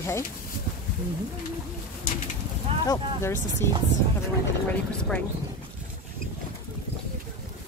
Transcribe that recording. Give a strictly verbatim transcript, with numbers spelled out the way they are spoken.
Hey? Mm-hmm. Oh, there's the seeds. Everyone getting ready for spring.